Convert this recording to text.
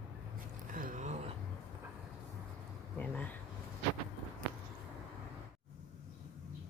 เอาละ เดี๋ยวนะ